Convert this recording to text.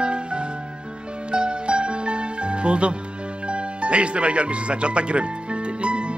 Buldum. Ne istemeye gelmişsin sen çatlak kiremit?